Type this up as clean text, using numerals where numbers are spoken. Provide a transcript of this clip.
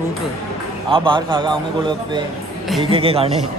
आप बाहर खा गए होंगे गोलगप्पे, डीके के खाने।